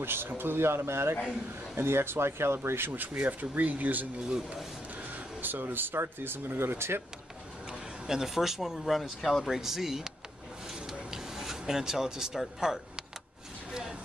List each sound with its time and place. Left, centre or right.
0.0 s speech: right
3.3 s speech: right
8.1 s speech: centre
13.7 s a sound: centre